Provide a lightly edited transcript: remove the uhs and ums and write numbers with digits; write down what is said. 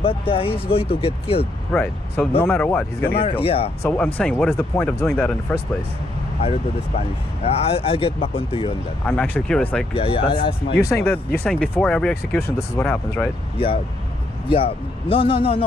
But he's going to get killed. Right. So no matter what, he's going to get killed. Yeah. So I'm saying, what is the point of doing that in the first place? I don't know the Spanish. I'll get back onto you on that. I'm actually curious. Like, Yeah. I'll ask my You're saying before every execution, this is what happens, right? Yeah. No.